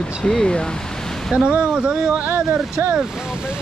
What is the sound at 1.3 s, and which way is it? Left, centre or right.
Speech, centre.